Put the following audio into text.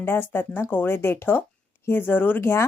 असतात ना, कोवळे देठं, हे जरूर घ्या.